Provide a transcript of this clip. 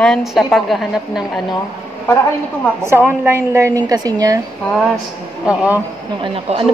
Sa paghahanap ng ano. Para kanino tumakbo? Sa online learning kasi niya. Ah, Oo, nung anak ko. Ano?